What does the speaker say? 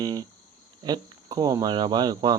เอ็ด ขอมาระบายความ